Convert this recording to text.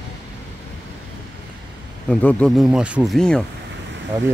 Andou dando uma chuvinha, ó. Ali.